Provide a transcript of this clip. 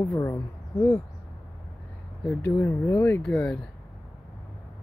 Over them. Ooh, they're doing really good.